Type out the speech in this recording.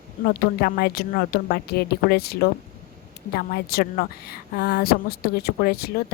নতুন জামাইয়ের জন্য নতুন বাটি রেডি করেছিল, জামাইয়ের জন্য সমস্ত কিছু করেছিল।